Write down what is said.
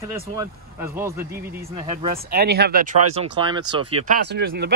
This one, as well as the DVDs and the headrests, and you have that tri-zone climate, so if you have passengers in the back.